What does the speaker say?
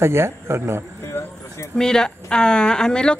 Allá o no? Mira, a mí lo